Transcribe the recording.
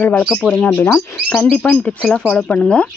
வளர்க்க போகிறீங்க அப்படின்னா கண்டிப்பாக இந்த டிப்ஸ் எல்லாம் ஃபாலோ பண்ணுங்கள்.